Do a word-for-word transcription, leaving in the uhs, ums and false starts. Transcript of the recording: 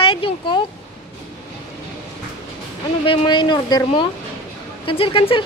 Bayad yung Coke. Ano ba yung mga in-order mo? Cancel, cancel.